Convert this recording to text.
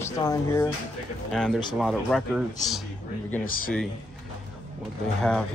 Time here, and there's a lot of records, and you're gonna see what they have.